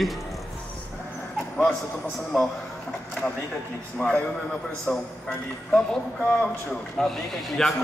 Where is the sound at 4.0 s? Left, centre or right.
Left.